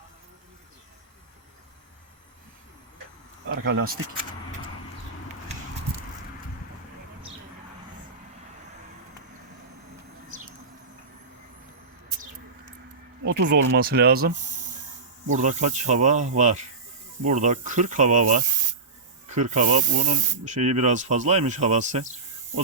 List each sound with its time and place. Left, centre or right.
3.5 s speech: right
13.2 s speech: right